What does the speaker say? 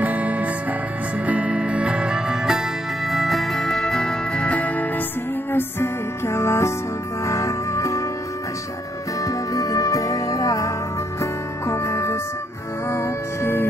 Fazer. Sim, eu sei que ela só vai achar alguém pra vida inteira, como você não quis.